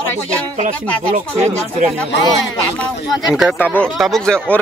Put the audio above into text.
Hwnkhe tabuk je o.